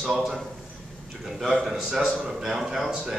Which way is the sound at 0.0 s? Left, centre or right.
Centre.